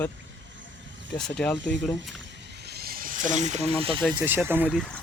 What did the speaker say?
त्यासाठी आलतो इकडं. चला मित्रांनो, आता जायचं शेतामध्ये.